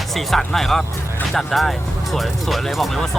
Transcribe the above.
สีสันหน่อยก็มาจัดได้สวยสวยเลยบอกเลยว่าส